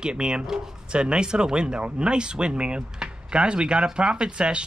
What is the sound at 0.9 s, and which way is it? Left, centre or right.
Speech, right.